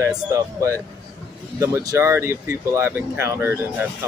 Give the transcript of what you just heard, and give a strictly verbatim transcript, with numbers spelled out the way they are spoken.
That stuff, but the majority of people I've encountered and have come